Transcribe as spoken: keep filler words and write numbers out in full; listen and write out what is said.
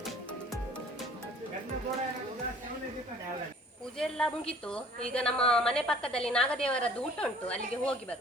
ಪೂಜೆ ಎಲ್ಲ ಮುಗೀತು. ಈಗ ನಮ್ಮ ಮನೆ ಪಕ್ಕದಲ್ಲಿ ನಾಗದೇವರ ಊಟ ಉಂಟು, ಅಲ್ಲಿಗೆ ಹೋಗಿ ಬರುವ.